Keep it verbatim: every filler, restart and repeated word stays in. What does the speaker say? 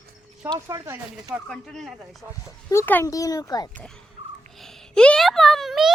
Short short करायचं, short continue नाही करायचं, शॉर्ट. मी कंटिन्यू करते. ए मम्मी.